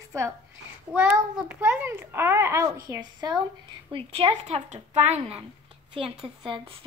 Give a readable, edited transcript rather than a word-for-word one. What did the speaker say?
Throat. "Well, the presents are out here, so we just have to find them," Santa said.